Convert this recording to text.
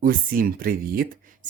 Усім привіт!